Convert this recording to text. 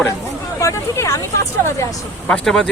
কয়টা থেকে? আমি 5টা বাজে আসি। 5টা বাজে।